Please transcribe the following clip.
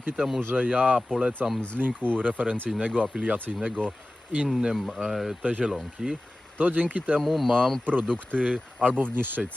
Dzięki temu, że ja polecam z linku referencyjnego, afiliacyjnego innym te zielonki, to dzięki temu mam produkty albo w niższej